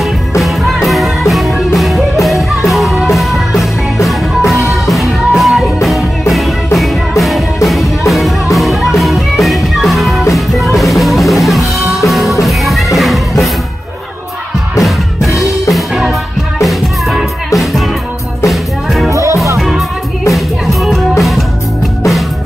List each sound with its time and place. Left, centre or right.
0.4 s music: centre
14.8 s music: centre
19.0 s music: right
20.3 s music: centre